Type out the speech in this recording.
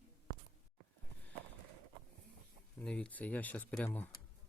Дивіться, я зараз прямо.